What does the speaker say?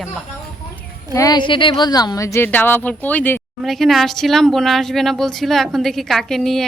হ্যাঁ সেটাই বললাম যে ডাওয়া ফল কই দে। আমরা এখানে আসছিলাম, বোনা আসবে না বলছিল, এখন দেখি কাকে নিয়ে।